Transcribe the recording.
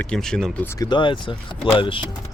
Таким чином тут скидаються клавіші.